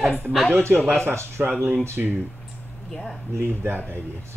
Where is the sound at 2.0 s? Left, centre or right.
Right.